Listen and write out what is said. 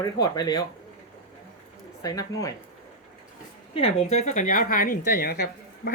ได้ทอดไปแล้ว ใส่นักหน่อย ตี้หันผมใส่เสื้อแขนยาวถ่ายนี่บ่ใจ้หยังนะครับ